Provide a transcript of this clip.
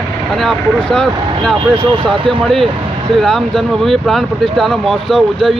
અને આ પુરુષાર્થ અને આપણે સૌ સાથે મળી શ્રી રામ જન્મભૂમિ પ્રાણ પ્રતિષ્ઠાનો મહોત્સવ ઉજવીએ.